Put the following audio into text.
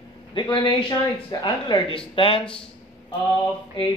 Declination, it's the angular distance of a